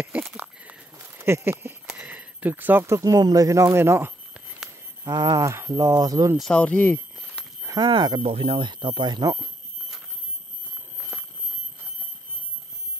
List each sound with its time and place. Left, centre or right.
0.4 s a sound: centre
1.0 s a sound: right
2.9 s speech: right
5.0 s speech: right
5.5 s speech: right
6.4 s speech: centre
7.8 s speech: right